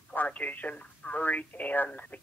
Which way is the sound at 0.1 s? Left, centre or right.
Left.